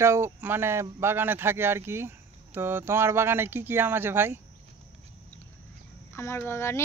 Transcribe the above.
এটাও মানে বাগানে থাকে আর কি। তো তোমার বাগানে কি কি আম আছে ভাই? আমার বাগানে।